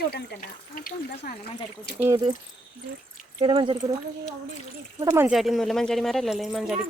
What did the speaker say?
നിൽക്കണ്ട. അതെന്താ സാധനം? മഞ്ചാടിക്കുരു. ഏത്? ഏതാ മഞ്ചാടിക്കുരു? ഇവിടെ മഞ്ചാടിയൊന്നുമില്ല, മഞ്ചാടിമാരല്ലല്ലേ മഞ്ചാടി.